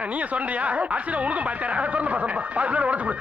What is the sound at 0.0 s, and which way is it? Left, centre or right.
Speech, right.